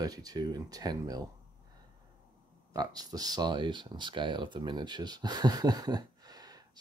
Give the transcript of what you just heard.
32 and 10 mil. That's the size and scale of the miniatures.